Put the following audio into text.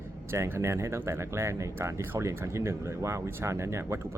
แจงคะแนนให้ตั้งแต่แรก ๆ ในการที่เข้าเรียนครั้งที่ 1 เลยว่าวิชานั้นเนี่ยวัตถุประ